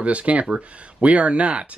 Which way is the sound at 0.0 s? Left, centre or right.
Right.